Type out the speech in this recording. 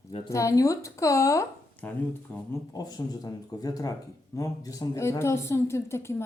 Wiatraki. Taniutko. Taniutko. No owszem, że taniutko. Wiatraki. No, gdzie są wiatraki? To są te takie.